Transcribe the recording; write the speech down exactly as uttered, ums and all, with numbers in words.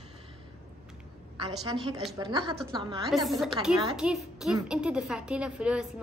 علشان هيك اجبرناها تطلع معنا بس بالقناة. كيف كيف كيف انت دفعتي لها فلوس؟